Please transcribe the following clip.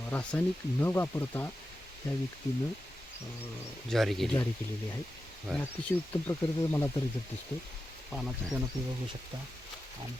रासायनिक न वापरता त्या व्यक्तीनं ज्वारी केली. ज्वारी केलेली आहे आणि अतिशय उत्तम प्रकारचा मला तर रिझल्ट दिसतो. पानाची कॅनोपी बघू शकता आणि.